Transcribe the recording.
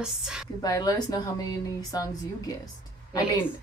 Goodbye. Let us know how many songs you guessed. I mean,